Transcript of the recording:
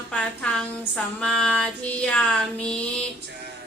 Sikkhāpadaṃ samādiyāmi.